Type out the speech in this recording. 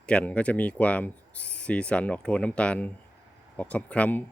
แก่นก็จะมีความสีสันออกโทนน้ำตาล ออกคล้ำๆ